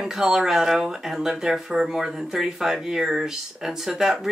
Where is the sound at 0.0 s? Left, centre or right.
Centre.